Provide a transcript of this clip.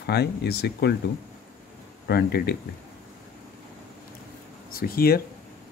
Phi is equal to 20 degree. So here